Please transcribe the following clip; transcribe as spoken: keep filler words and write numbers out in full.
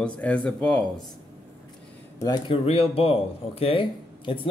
As a balls, like a real ball, okay? It's